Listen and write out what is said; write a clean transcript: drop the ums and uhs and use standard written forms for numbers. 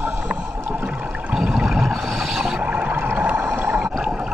(no speech)